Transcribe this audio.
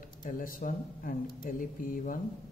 LS1 and LEP1.